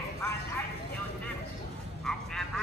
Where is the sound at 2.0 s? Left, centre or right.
Centre.